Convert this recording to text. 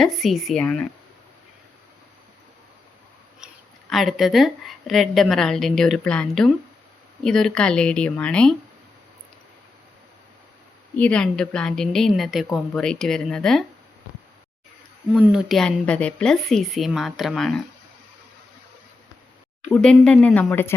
CC ആണ്. അടുത്തത് red എമറാൾഡിന്റെ ഒരു പ്ലാന്റും ഇതൊരു കലേഡിയുമാണേ. ഈ രണ്ട് പ്ലാന്റിന്റെ ഇന്നത്തെ കോംബോ റേറ്റ് വരുന്നത് 350 പ്ലസ് CC മാത്രമാണ്. ഉടൻ തന്നെ നമ്മുടെ